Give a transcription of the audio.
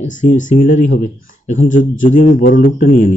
সিমিলারই হবে। এখন যদি আমি বড় লুপটা নিয়ে নিই।